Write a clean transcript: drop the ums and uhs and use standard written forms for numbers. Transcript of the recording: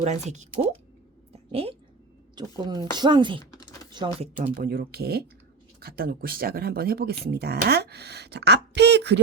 노란색 있고, 그다음에 조금 주황색도 한번 이렇게 갖다 놓고 시작을 한번 해보겠습니다. 자, 앞에 그려.